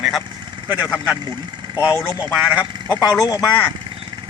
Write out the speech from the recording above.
นะครับ ก็จะทำการหมุนเป่าลมออกมานะครับพอเป่าลมออกมา